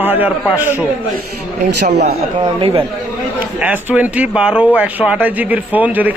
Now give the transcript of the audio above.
1500 ইনশাল্লাহ আপনারা নেবেন। S20 12 128 জিবির ফোন যদি।